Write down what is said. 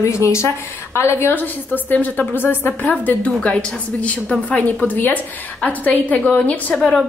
Luźniejsze, ale wiąże się to z tym, że ta bluza jest naprawdę długa i trzeba sobie gdzieś ją tam fajnie podwijać, a tutaj tego nie trzeba robić.